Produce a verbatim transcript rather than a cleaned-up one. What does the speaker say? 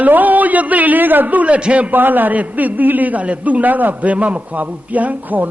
လို့ရသေ့လေးကသူ့လက်ထဲပါလာတဲ့သစ်သီးလေးကလည်းသူ့နားကဘယ်မှမခွာဘူးပြန်ခေါ်။